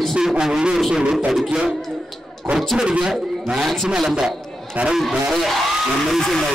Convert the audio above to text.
3 വർഷമുള്ളൂ. പഠിക്കുക, കുറച്ച് പഠിക്കുക, മാക്സിമം അലമ്പ. കാരണം വേറെ മെമ്മറീസ് ഉണ്ടാവും.